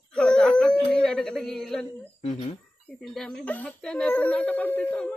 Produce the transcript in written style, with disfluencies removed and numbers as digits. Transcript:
කවදාකවත් මේ වැඩකට ගිහිල්ලා නෑ. ඉතින් දැන් මේ මහත්තයා නැතුණාට පස්සේ තමයි.